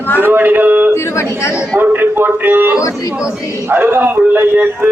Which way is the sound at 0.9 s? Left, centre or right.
Left.